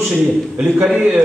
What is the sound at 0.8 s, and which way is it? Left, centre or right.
Speech, centre.